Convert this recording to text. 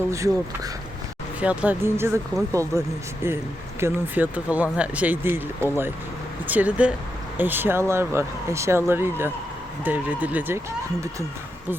Çalışıyorduk. Fiyatlar deyince de komik oldu. Hani dükkanın fiyatı falan her şey değil olay. İçeride eşyalar var. Eşyalarıyla devredilecek. Bütün.